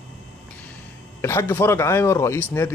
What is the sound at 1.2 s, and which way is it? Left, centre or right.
A man's voice, centre.